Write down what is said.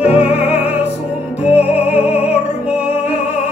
Nessun dorma.